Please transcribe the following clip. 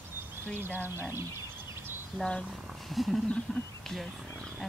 Freedom and love. Yes.